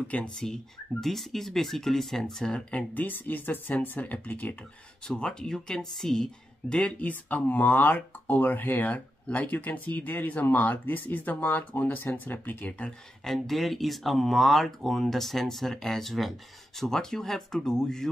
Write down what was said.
You can see this is basically sensor and this is the sensor applicator. So what you can see, there is a mark over here. Like you can see, there is a mark. This is the mark on the sensor applicator and there is a mark on the sensor as well. So what you have to do, you